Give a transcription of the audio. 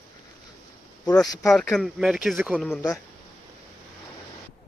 Burası parkın merkezi konumunda.